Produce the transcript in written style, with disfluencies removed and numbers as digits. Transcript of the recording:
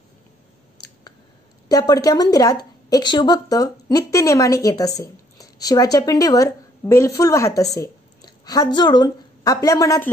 त्या पडक्या मंदिरात एक शिवभक्त नित्यनेमाने येत असे. शिवाच्या पिंडीवर बेलफूल वाहत असे. हात जोडून आपल्या मनातले.